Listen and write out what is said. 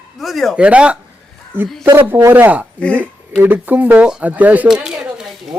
എടാ, ഇത്ര പോരാ. ഇത് എടുക്കുമ്പോ അത്യാവശ്യം.